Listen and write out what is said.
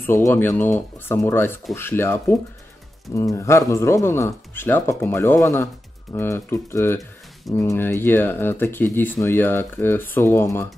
Солом'яну самурайську шляпу. Гарно зроблена, шляпа помальована. Тут є такі дійсно як солома.